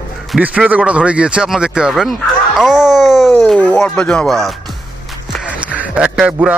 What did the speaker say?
ডিসপ্লেতে গোটা ধরে গিয়েছে, আপনারা দেখতে পাবেন। ও অল্প জনবাদ, একটা বুড়া।